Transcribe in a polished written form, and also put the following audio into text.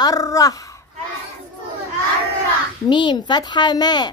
الرح. ميم فتحة ماء.